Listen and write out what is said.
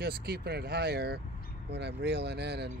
Just keeping it higher when I'm reeling in and